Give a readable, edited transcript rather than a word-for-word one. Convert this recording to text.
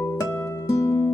(no speech)